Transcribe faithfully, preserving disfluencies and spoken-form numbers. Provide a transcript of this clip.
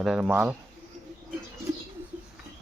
মাল।